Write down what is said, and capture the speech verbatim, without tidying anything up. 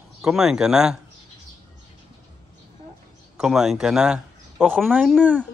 Kumain ka na? Kumain ka na? O, kumain na.